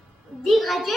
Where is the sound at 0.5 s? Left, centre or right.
Centre.